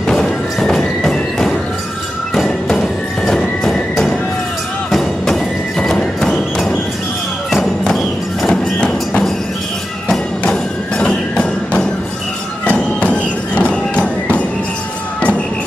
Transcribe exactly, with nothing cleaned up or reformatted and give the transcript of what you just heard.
(no speech)